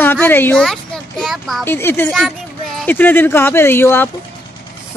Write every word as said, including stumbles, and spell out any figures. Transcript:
कहाँ पे रही हो? इतने इतने दिन कहाँ पे रही हो आप?